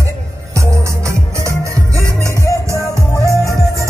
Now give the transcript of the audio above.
Give me get up.